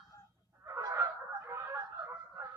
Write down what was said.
(no speech)